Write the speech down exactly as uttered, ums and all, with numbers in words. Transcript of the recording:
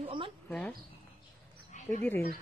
Ha? Pwede rin.